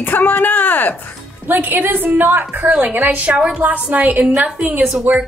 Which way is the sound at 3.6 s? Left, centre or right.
Right.